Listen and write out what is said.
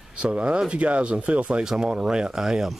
So I know if you guys and Phil thinks I'm on a rant, I am.